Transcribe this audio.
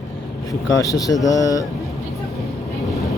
Şu karşısı da.